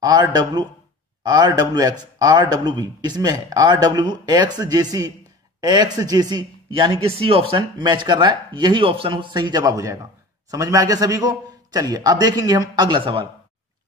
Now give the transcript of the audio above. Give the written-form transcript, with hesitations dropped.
RW, RWX, RWB, इसमें है RWXJC, XJC, यानी कि C option match कर रहा है, यही ऑप्शन सही जवाब हो जाएगा। समझ में आ गया सभी को? चलिए अब देखेंगे हम अगला सवाल।